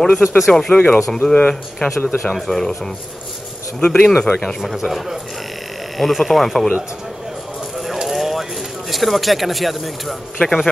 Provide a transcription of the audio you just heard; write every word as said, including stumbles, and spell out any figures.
Vad har du för specialfluga då som du är kanske lite känd för och som, som du brinner för kanske man kan säga då? Om du får ta en favorit. Ja, det skulle vara kläckande fjädermygg tror jag. Kläckande.